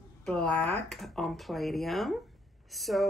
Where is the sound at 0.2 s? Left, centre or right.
Centre.